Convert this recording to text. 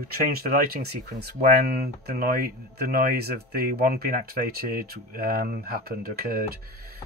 Change the lighting sequence when the noise of the wand being activated occurred.